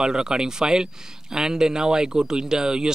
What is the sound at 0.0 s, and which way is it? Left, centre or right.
Speech, right.